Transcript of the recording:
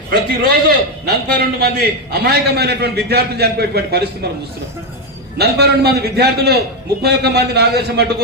ప్రతిరోజు 42 మంది అమాయకమైనటువంటి విద్యార్థులు చనిపోయేటువంటి పరిస్థితి మనం చూస్తున్నాం. 42 మంది విద్యార్థులు, 31 మంది నాకు తెలిసిన మటుకు.